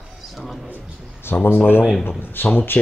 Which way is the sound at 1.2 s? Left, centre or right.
Left.